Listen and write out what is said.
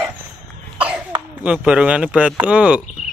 Wah, barongane batuk.